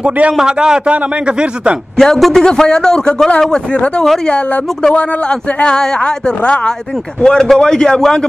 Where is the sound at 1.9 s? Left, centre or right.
Centre; by 6.7 s left.